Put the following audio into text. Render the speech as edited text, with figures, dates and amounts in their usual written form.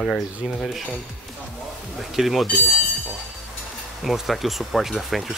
Devagarzinho, vai deixando daquele modelo. Ó. Vou mostrar aqui o suporte da frente. O